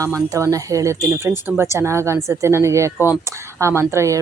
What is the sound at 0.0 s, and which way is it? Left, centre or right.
Speech, centre.